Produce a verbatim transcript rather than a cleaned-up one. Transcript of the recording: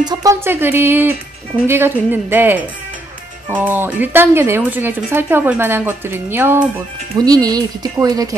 첫 번째 글이 공개가 됐는데 어, 일 단계 내용 중에 좀 살펴볼 만한 것들은요. 뭐 본인이 비트코인을